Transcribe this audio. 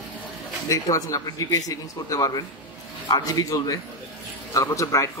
দেখতে পাচ্ছেন আপনি ডিপিআই সেটিংস করতে পারবেন, RGB জ্বলবে, তারপর হচ্ছে ব্রাইট।